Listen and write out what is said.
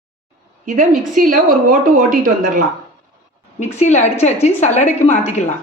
இதை மிக்சியில் ஒரு ஓட்டு ஓட்டிகிட்டு வந்துடலாம். மிக்சியில் அடித்தாச்சு, சல்லடைக்கு மாற்றிக்கலாம்.